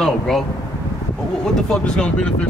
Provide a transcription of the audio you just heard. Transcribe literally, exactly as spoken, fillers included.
No, bro. What, what the fuck is gonna benefit?